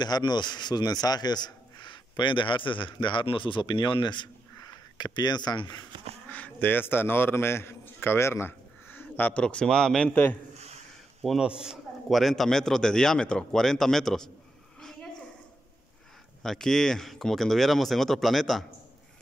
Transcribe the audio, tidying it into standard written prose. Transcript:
Dejarnos sus mensajes, pueden dejarnos sus opiniones, qué piensan de esta enorme caverna. Aproximadamente unos 40 metros de diámetro, 40 metros. Aquí como que anduviéramos en otro planeta.